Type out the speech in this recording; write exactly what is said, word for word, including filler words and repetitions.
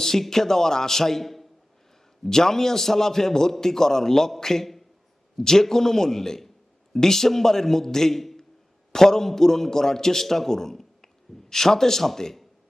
শিক্ষা দেওয়ার আশায় জামিয়া সালাফে ভর্তি করার লক্ষ্যে যে কোনো মূল্যে ডিসেম্বরের মধ্যেই ফর্ম পূরণ করার চেষ্টা করুন। সাথে সাথে।